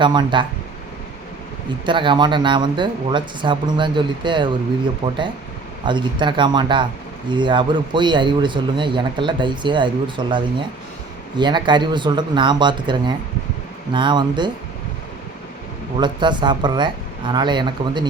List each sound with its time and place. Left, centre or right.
0.0 s a man's voice: centre
1.8 s a man's voice: centre
16.0 s a man's voice: centre